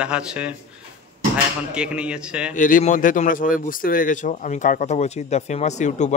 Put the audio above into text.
দেখাচ্ছে ভাই এখন কেক নিয়ে যাচ্ছে। এরই মধ্যে তোমরা সবাই বুঝতে পেরে গেছো আমি কার কথা বলছি, the famous YouTuber.